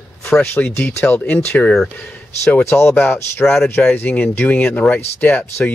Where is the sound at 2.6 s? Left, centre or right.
Left.